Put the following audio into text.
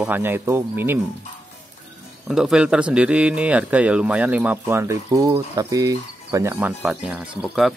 Keluhannya itu minim. Untuk filter sendiri ini harga ya lumayan 50-an ribu, tapi banyak manfaatnya. Semoga.